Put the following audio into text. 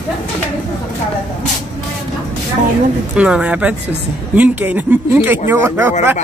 Non, y a pas de souci. Ñun kay ñoo war a.